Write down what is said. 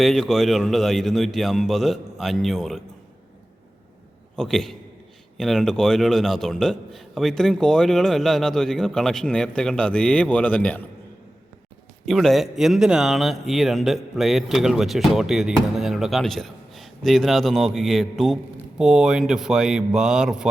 7 കോയിലുകളുണ്ട്. 250, 500. Okay, ഇങ്ങനെ രണ്ട് കോയിലുകൾ ഇതിനകത്തുണ്ട്. അപ്പോൾ ഇത്രയും കോയിലുകളും എല്ലാം അതിനകത്ത് വെച്ചിരിക്കുന്ന കണക്ഷൻ നേരത്തെ കണ്ട അതേപോലെ തന്നെയാണ്. ഇവിടെ എന്തിനാണ് ഈ രണ്ട് പ്ലേറ്റുകൾ വെച്ച് ഷോർട്ട് ചെയ്തിരിക്കുന്നതെന്ന് ഞാനിവിടെ കാണിച്ചു തരാം. ഇതിനകത്ത് നോക്കിക്കേ, 2.5 ബാർ.